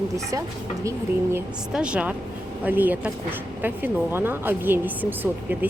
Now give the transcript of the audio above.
72 гривні. Стожар, олія також рафінована, об'єм 850.